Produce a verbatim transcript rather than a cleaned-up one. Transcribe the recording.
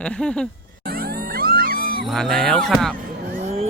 มาแล้วค่ะ โอ้โห